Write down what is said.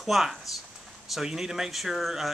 Twice. So you need to make sure.